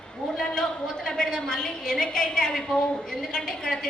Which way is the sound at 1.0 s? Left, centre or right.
Left.